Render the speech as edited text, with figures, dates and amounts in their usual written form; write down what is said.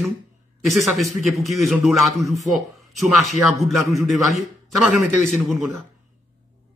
Nous. Et c'est ça qui explique pour qui raison dollar toujours fort sur marché à goud là toujours dévalué. Ça va jamais intéresser nous pour nous.